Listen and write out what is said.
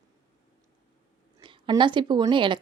அன்னாசிப்பூ 1, ஏலக்காய்.